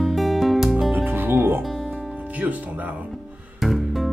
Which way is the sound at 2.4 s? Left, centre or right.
Right.